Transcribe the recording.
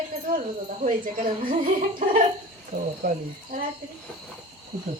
एकच ओरडत होता होळीच्या कलर. हो, काली. रात्री. कुठं?